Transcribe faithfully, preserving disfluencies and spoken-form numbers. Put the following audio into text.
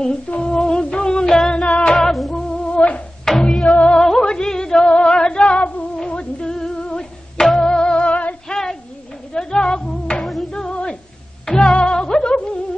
둥둥 내난군 부여리러라분들 여색이러라분들 여동.